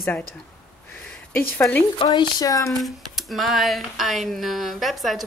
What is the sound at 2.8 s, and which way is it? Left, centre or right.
Speech, centre.